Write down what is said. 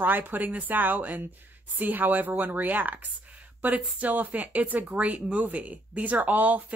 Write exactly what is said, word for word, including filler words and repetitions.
Try putting this out and see how everyone reacts. But it's still a fan, it's a great movie. These are all